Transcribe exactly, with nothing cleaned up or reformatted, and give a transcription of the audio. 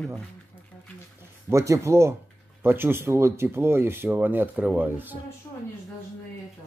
Бо тепло, почувствовали тепло, и все, вони открываются. Хорошо, они же должны это.